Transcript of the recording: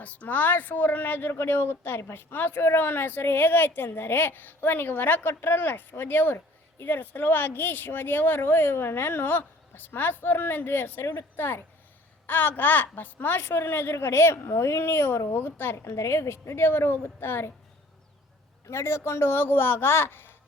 ಭಸ್ಮಾಸುರನ ಎದುರುಗಡೆ ಹೋಗುತ್ತಾರೆ. ಭಸ್ಮಾಸುರವನ ಹೆಸರು ಹೇಗಾಯ್ತೆಂದರೆ, ಅವನಿಗೆ ವರ ಕೊಟ್ಟರಲ್ಲ ಶಿವದೇವರು, ಇದರ ಸಲುವಾಗಿ ಶಿವದೇವರು ಇವನನ್ನು ಭಸ್ಮಾಸುರನೆಂದು ಹೆಸರಿಡುತ್ತಾರೆ. ಆಗ ಭಸ್ಮಾಸುರನ ಎದುರುಗಡೆ ಮೋಹಿನಿಯವರು ಹೋಗುತ್ತಾರೆ, ಅಂದರೆ ವಿಷ್ಣುದೇವರು ಹೋಗುತ್ತಾರೆ. ನಡೆದುಕೊಂಡು ಹೋಗುವಾಗ.